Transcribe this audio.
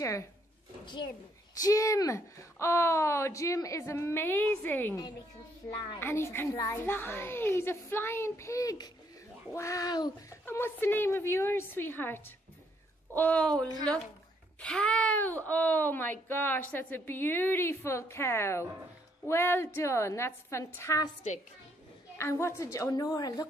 Jim. Jim! Oh, Jim is amazing. And he can fly. And he can fly. He's a flying pig. Yeah. Wow. And what's the name of yours, sweetheart? Oh, cow. Look. Cow. Oh my gosh, that's a beautiful cow. Well done. That's fantastic. And what did you, oh, Nora, look.